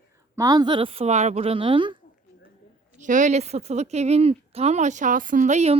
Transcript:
Manzarası var buranın. Şöyle satılık evin tam aşağısındayım.